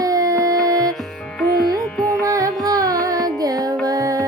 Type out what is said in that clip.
ಕುಂಕುಮ ಭಾಗ್ಯವ.